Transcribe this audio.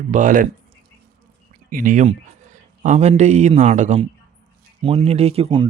ബാലൻ. ഇനിയും അവന്റെ ഈ നാടകം മുന്നിലേക്ക്.